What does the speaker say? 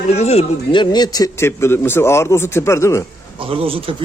Burada geziyoruz. Bu niye tepmiyor? Mesela ağırda olsa teper değil mi? Ahırda olsa tepiyor.